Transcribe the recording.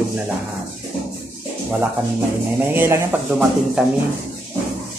Na lahat. Wala kaming maingay. Maingay lang yan pag dumating kami.